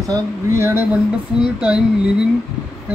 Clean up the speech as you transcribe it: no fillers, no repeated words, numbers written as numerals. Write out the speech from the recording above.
साथ। We had a wonderful time living.